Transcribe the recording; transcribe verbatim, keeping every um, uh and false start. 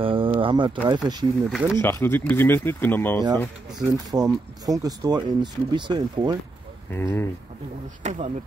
Äh, haben wir drei verschiedene drin. Schachtel sieht ein bisschen mitgenommen aus. Ja, ne? Sind vom Funke Store in Slubice in Polen. Mhm. Hat der gute Stefan mit.